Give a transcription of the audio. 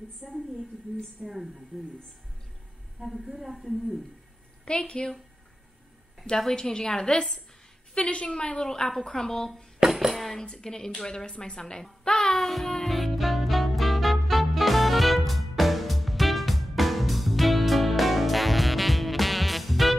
It's 78 degrees Fahrenheit. Have a good afternoon. Thank you. Definitely changing out of this, finishing my little apple crumble, and gonna enjoy the rest of my Sunday. Bye!